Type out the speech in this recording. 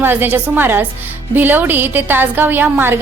वाजण्याच्या सुमारास भिलवडी ते तासगाव या मार्ग.